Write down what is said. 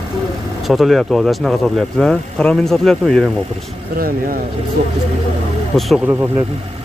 Sotilyapti hozir, shunaqa sotilyapti-da. 40 ming sotilyaptimi yerim qopirish? 40 ming, ha, 39 ming. 39dan sotilyaptimi?